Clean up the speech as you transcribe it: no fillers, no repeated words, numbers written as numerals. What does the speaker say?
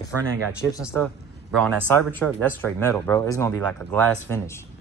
The front end got chips and stuff. Bro, on that Cybertruck, that's straight metal, bro. It's gonna be like a glass finish.